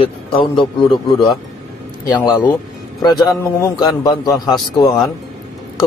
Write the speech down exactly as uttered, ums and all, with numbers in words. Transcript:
Tahun dua ribu dua puluh dua yang lalu, kerajaan mengumumkan bantuan khas keuangan.